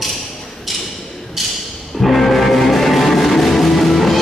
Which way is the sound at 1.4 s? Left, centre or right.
Centre.